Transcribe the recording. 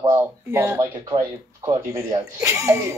Well, might as well make a creative, quirky video. Anyway.